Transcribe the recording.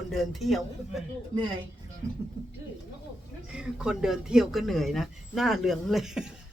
เดินเที่ยว เหนื่อย คนเดินเที่ยวก็เหนื่อยนะ หน้าเหลืองเลย